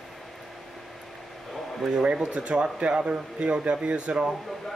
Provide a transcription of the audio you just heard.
Were you able to talk to other POWs at all?